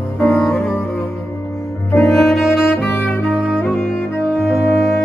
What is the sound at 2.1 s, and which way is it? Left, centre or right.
Saxophone, centre.